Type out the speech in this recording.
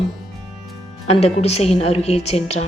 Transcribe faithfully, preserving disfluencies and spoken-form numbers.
அந்த குடிசையின் அருகே சென்றான்.